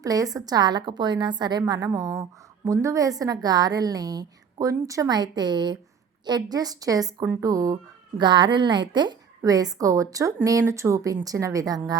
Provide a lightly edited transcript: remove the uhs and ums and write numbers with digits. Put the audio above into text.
Place చాలకపోయినా సరే మనము ముందు వేసిన గారెల్ని కొంచెం అయితే అడ్జస్ట్ చేసుకుంటూ గారెల్ని అయితే వేసుకోవచ్చు నేను చూపించిన విధంగా.